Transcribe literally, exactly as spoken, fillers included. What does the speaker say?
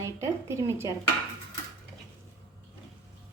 ആയിട്ട് തിരുമ്മി ചേർക്കാം.